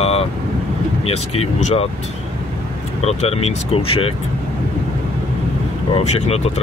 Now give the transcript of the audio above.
Městský úřad pro termín zkoušek. Všechno to